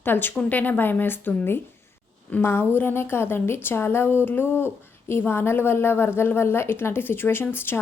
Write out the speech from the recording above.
తలుచుకుంటేనే భయమేస్తుంది. మా ఊరనే కాదండి, చాలా ఊర్లు ఈ వానల వల్ల, వరదల వల్ల ఇట్లాంటి సిచ్యువేషన్స్.